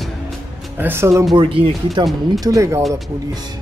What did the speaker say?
Essa Lamborghini aqui tá muito legal da polícia.